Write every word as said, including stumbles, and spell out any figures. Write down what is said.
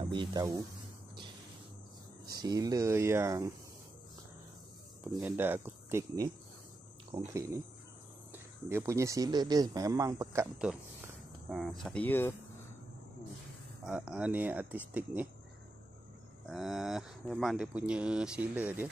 Beritahu sealer yang pengedar akustik ni, konkrit ni, dia punya sealer dia memang pekat betul. Ha, saya uh, ni artistik ni, uh, memang dia punya sealer dia.